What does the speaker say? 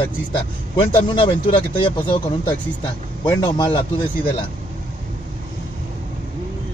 Taxista. Cuéntame una aventura que te haya pasado con un taxista. Buena o mala, tú decídela.